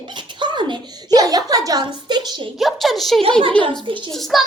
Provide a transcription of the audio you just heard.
Bir tane. Ya yapacağınız tek şey. Yapacağınız şey ne biliyor musun? Yapacağınız tek şey. Sus lan.